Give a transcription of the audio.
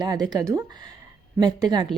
ಅದಕ್ಕೆ ಅದು ಮೆತ್ತಗಾಗಲಿ.